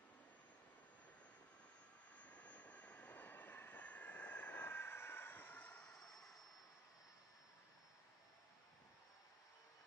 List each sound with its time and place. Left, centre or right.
2.2 s vehicle: centre
5.9 s vehicle: centre